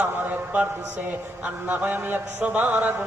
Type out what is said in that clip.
আমার একবার দিছে, আর না হয় আমি 100 বার আগুন।